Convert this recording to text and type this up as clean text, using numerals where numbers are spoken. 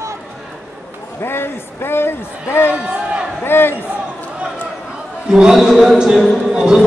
Base, base, base, base. Ivan Levente.